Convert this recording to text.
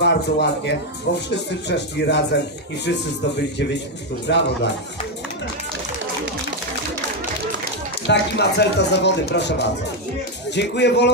Bardzo ładnie, bo wszyscy przeszli razem i wszyscy zdobyli 9 punktów. Brawo dla nich. Taki ma cel to zawody, proszę bardzo. Dziękuję.